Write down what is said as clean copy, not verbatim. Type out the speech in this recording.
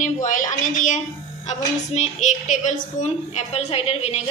Boil आने दिया है। अब हम इसमें 1 tablespoon Apple cider vinegar.